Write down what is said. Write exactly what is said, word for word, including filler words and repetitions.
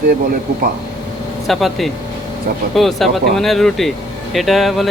বলে কোপা। চাপাতি। চাপাতি। ও, চাপাতি মানে রুটি। এটা বলে।